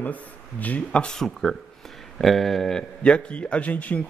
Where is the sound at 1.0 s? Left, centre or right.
Centre.